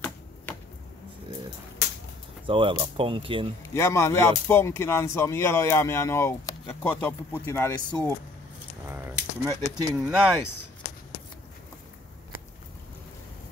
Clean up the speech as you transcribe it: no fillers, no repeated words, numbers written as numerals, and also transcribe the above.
Yeah. So we have a pumpkin. Yeah, man, we have pumpkin and some yellow yam, you know. They cut up to put in the soup. Alright. To make the thing nice.